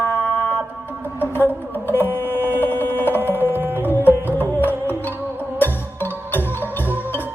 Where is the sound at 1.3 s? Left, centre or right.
Left.